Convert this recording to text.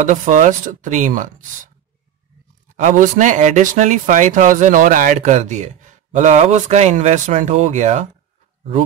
The first 3 months. अब उसने additionally 5,000 और ऐड कर दिए, मतलब अब उसका इन्वेस्टमेंट हो गया।